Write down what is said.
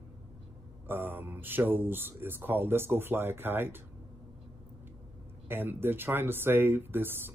shows is called Let's Go Fly a Kite. And they're trying to save this